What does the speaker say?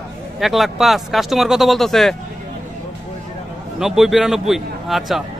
1 lakh 5। Customer কত বলতেছে? 90 92। আচ্ছা।